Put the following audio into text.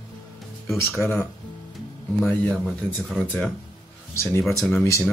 Euskara maila mantentzen jarraitzea, ze ni Bartzelonan bizi.